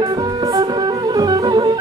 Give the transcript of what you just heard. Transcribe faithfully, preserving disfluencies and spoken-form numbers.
(no speech)